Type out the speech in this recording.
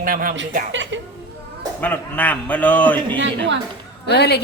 นำห้ามคือเก่า มาหลดน้ำมาเลยปีนี้นะ เออเลย